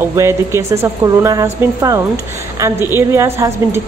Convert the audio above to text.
Where the cases of corona has been found and the areas has been.